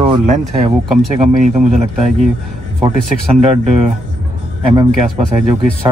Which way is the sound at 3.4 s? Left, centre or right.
Right.